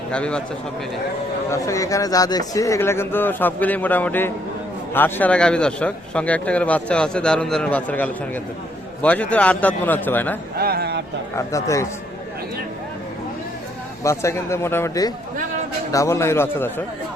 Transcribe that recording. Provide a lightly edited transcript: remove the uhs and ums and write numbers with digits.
গাভী বাচ্চা সব মিলিয়ে। দর্শক, এখানে যা দেখছি এগুলা কিন্তু সবগুলি মোটামুটি হাট সারা গাভী দর্শক, সঙ্গে একটা করে বাচ্চা আছে, দারুণ দারুণ বাচ্চার কালেকশন কিন্তু। বয়সে তো 8 দাঁত মনে হচ্ছে ভাই, না? 8 দাঁত হয়ে গেছে। বাচ্চা কিন্তু মোটামুটি ডাবল নাই বাচ্চা দর্শক।